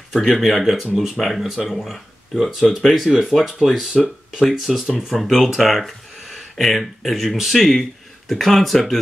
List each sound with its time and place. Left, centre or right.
0.1 s speech: centre
3.2 s speech: centre
5.6 s a sound: centre
6.6 s speech: centre